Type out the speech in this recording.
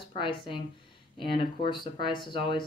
Pricing. And of course, the price is always